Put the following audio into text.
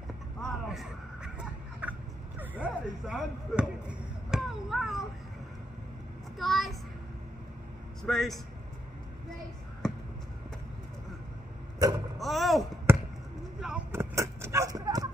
I don't. That is on film. Oh, wow. Guys. Space. Space. Oh! No.